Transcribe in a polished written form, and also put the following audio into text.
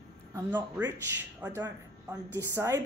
I'm not rich. I'm disabled.